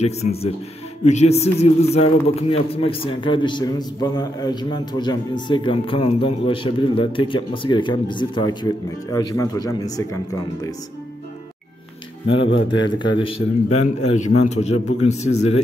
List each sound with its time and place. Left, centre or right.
0.0 s a man's voice: left
12.4 s speech: left
12.8 s a man's voice: centre